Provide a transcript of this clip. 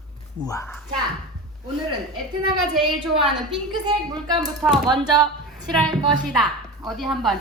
우와. 자, 오늘은 에트나가 제일 좋아하는 핑크색 물감부터 먼저 칠할 것이다. 어디 한번.